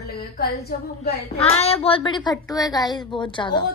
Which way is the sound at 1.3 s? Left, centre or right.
Centre.